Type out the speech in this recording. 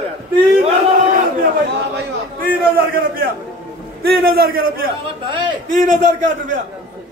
3000 का रुपया भाई, 3000 का रुपया, 3000 का रुपया, 3000 का रुपया।